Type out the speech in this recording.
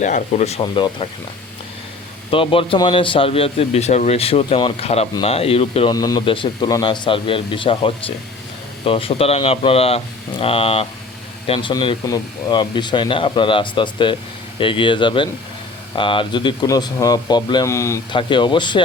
আর কোনো সন্দেহ থাকে না। তো বর্তমানে সার্বিয়াতে ভিসার রেশিও তেমন খারাপ না, ইউরোপের অন্যান্য দেশের তুলনায় সার্বিয়ার ভিসা হচ্ছে। তো সুতরাং আপনারা টেনশনের কোনো বিষয় না, আপনারা আস্তে আস্তে এগিয়ে যাবেন। আর যদি কোনো প্রবলেম থাকে অবশ্যই।